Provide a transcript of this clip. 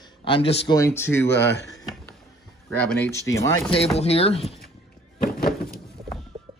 I'm just going to grab an HDMI cable here.